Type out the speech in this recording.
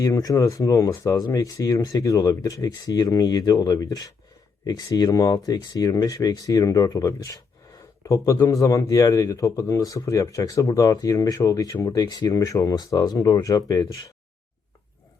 23'ün arasında olması lazım. Eksi 28 olabilir. Eksi 27 olabilir. Eksi 26, eksi 25 ve eksi 24 olabilir. Topladığım zaman diğerleriyle topladığımda 0 yapacaksa burada artı 25 olduğu için burada eksi 25 olması lazım. Doğru cevap B'dir.